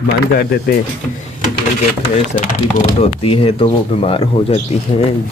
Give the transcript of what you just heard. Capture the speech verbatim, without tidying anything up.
बंद कर देते हैं, क्योंकि फिर सर्दी बहुत होती है तो वो बीमार हो जाती हैं।